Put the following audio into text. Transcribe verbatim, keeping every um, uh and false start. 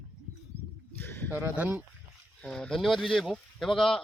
तर धन अं, धन्यवाद विजय भाऊ. हे बघा.